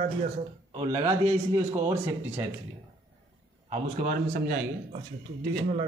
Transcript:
दिया सर। और लगा दिया इसलिए उसको और सेफ्टी शायद इसलिए हम उसके बारे में समझाएंगे। अच्छा, तो ठीक है।